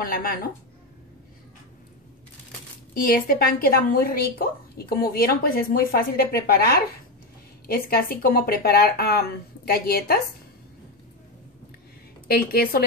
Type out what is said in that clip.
Con la mano. Y este pan queda muy rico y como vieron, pues es muy fácil de preparar. Es casi como preparar galletas. El queso le